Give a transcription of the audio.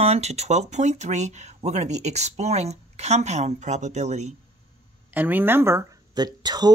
On to 12.3, we're going to be exploring compound probability. And remember, the total